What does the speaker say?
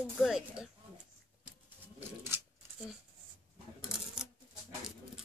Good.